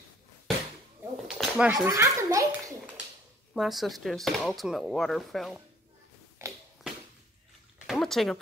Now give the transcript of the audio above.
Nope. My sister's ultimate waterfowl. I'm gonna take a